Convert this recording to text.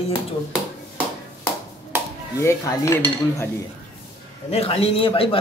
ये चोट। ये खाली है, बिल्कुल खाली है। नहीं खाली नहीं है भाई।